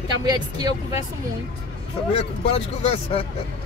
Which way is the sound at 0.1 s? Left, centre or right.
Centre.